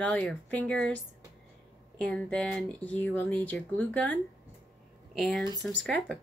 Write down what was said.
All your fingers, and then you will need your glue gun and some scrapbook.